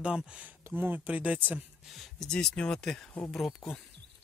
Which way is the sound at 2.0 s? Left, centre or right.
Centre.